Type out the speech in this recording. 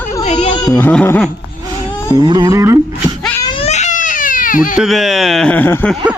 ಬಿಡು ಬಿಡು ಬಿಡು, ಮುಟ್ಟದೆ.